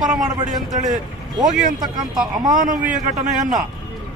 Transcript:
ಮಾಡಬೇಡಿ ಅಂತೇಳಿ ಹೋಗಿ ಅಂತಕ್ಕಂಥ ಅಮಾನವೀಯ ಘಟನೆಯನ್ನ.